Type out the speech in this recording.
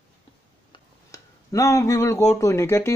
Now we will go to negative.